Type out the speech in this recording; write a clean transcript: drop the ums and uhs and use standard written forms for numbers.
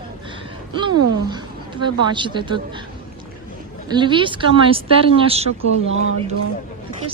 Ну, ви бачите, тут львівська майстерня шоколаду. Таке.